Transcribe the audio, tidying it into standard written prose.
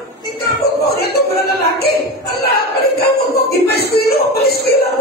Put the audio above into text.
Ningkamot mo, ito mga lalaki. Allah, paningkamot mo, di pa eskwela, pa eskwela.